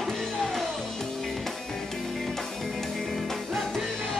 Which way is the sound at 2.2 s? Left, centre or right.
Centre.